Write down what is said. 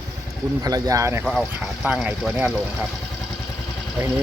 คุณภรรยาเนี่ยเขาเอาขาตั้งไอ้ตัวเนี้ยลงครับ แล้วทีนี้